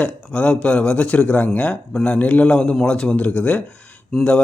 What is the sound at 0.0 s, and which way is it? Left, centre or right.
A man's voice, centre.